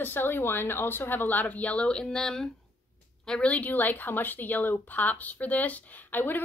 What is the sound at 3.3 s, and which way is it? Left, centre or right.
A woman's voice, centre.